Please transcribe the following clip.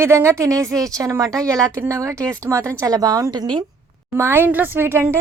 విధంగా తినేసేయచ్చు అనమాట. ఎలా తిన్నా కూడా టేస్ట్ మాత్రం చాలా బాగుంటుంది. మా ఇంట్లో స్వీట్ అంటే